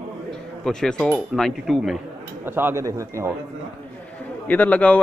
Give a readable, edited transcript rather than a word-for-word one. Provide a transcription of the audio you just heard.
तो 692 में। अच्छा, आगे देख लेते हैं और इधर लगा हुआ।